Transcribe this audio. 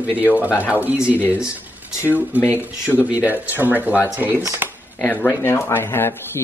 Video about how easy it is to make Sugavida turmeric lattes. And right now I have